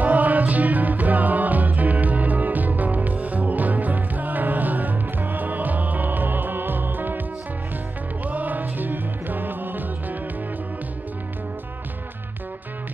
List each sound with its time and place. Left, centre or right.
0.0 s music: right
8.3 s music: right